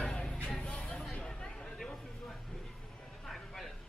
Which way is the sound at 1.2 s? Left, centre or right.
Centre.